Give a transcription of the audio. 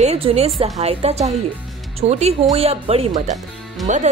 जिन्हें सहायता चाहिए, छोटी हो या बड़ी मदद।